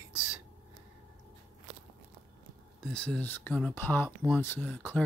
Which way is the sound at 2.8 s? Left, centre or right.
Centre.